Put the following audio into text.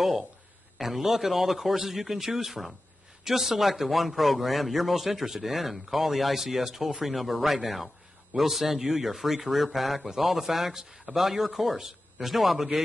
Goal. And look at all the courses you can choose from. Just select the one program you're most interested in and call the ICS toll-free number right now. We'll send you your free career pack with all the facts about your course. There's no obligation.